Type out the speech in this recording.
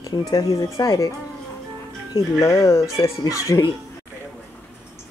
Can you tell he's excited? He loves Sesame Street.